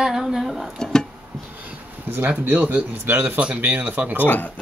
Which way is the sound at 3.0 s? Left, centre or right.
Right.